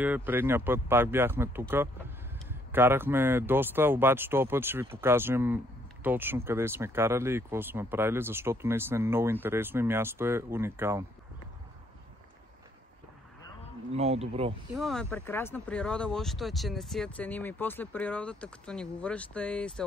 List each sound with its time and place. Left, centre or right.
0.0 s speech: centre
13.9 s speech: right
14.7 s speech: centre